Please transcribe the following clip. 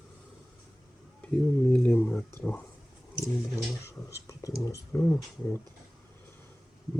Пів міліметра. Добре, ще раз протримаю. От.